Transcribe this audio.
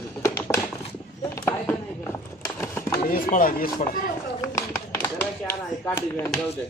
आहे का नाही? येस पडा, येस पडा. जरा की आणा, काठी बिन जाऊ दे.